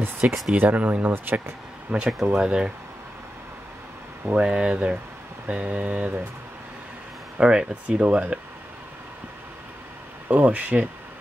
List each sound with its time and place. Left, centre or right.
0.2 s speech: centre
0.6 s speech: right
2.3 s speech: centre
4.4 s a sound: centre
7.3 s speech: centre
7.9 s a sound: right
10.2 s speech: right